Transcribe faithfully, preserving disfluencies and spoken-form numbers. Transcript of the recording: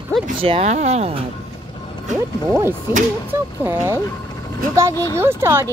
Good job. Good boy. See, it's okay. You gotta get used to all these.